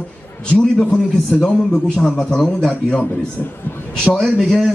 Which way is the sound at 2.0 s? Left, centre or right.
Centre.